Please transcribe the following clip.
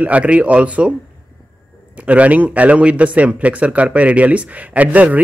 Artery also running along with the same flexor carpi radialis. At the